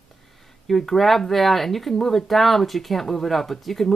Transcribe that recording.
You would grab that, and you can move it down, but you can't move it up. But you can move